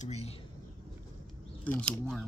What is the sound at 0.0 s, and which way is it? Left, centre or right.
Speech, left.